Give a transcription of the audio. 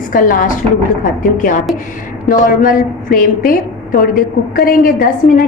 इसका last look दिखाती हूँ क्या। नॉर्मल फ्लेम पे थोड़ी देर कुक करेंगे 10 मिनट।